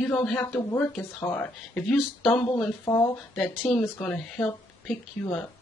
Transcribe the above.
You don't have to work as hard. If you stumble and fall, that team is going to help pick you up.